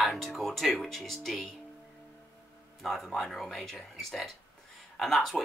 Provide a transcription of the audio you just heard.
Down to chord 2, which is D, neither minor or major instead. And that's what